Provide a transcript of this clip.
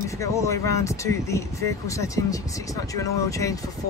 If you go all the way round to the vehicle settings, you can see it's not due an oil change for 4